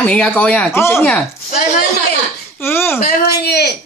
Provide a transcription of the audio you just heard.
Miệng ra coi nha, trứng trứng nha. 500. 500.